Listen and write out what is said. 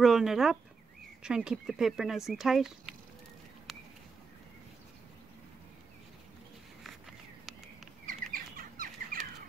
Rolling it up, try and keep the paper nice and tight.